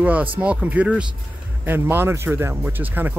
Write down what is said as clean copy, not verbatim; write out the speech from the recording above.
Small computers and monitor them, which is kind of cool.